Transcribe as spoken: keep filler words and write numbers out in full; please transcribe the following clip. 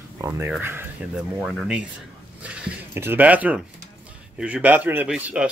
on there, and then more underneath. Into the bathroom. Here's your bathroom that we uh,